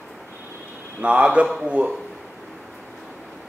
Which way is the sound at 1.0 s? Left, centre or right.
Right.